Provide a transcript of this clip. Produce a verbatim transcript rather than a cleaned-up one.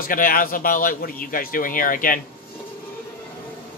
Was gonna ask about, like, what are you guys doing here again?